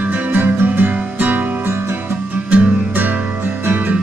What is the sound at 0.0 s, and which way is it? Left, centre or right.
Music, right.